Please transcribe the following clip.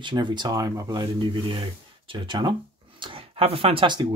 Each and every time I upload a new video to the channel. Have a fantastic week.